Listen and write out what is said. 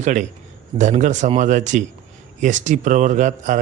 कडे धनगर समाजाची ST प्रवर्गात.